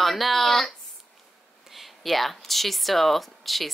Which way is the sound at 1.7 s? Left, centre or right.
Centre.